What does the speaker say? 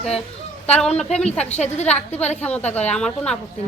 তার অন্য ফ্যামিলি থাকে, সে যদি রাখতে পারে ক্ষমতা করে, আমার কোনো আপত্তি নেই।